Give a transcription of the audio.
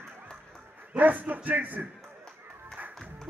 Достук жеңсин.